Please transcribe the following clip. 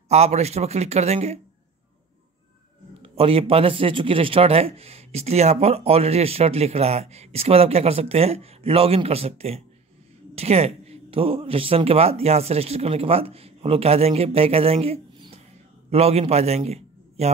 आप रजिस्टर पर क्लिक कर देंगे और ये पहले से चूँकि रजिस्टर्ड है इसलिए यहाँ पर ऑलरेडी रजिस्टर्ड लिख रहा है। इसके बाद आप क्या कर सकते हैं, लॉगिन कर सकते हैं। ठीक है, तो रजिस्ट्रेशन के बाद यहाँ से रजिस्टर करने के बाद हम लोग क्या आ जाएंगे, बैक आ जाएंगे, लॉगिन पर आ जाएंगे। यहाँ।